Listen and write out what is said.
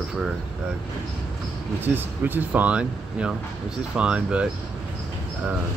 For which is fine, you know, which is fine, but.